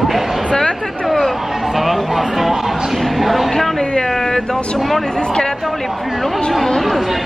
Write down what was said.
Ça va Toto? Ça va pour l'instant. Donc là on est dans sûrement les escalators les plus longs du monde.